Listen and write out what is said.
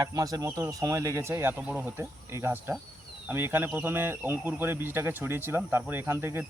এক মাসের মতো সময় লেগেছে এত বড় হতে এই ঘাসটা। আমি এখানে প্রথমে অঙ্কুর করে বীজটাকে ছড়িয়েছিলাম, তারপরে এখান থেকে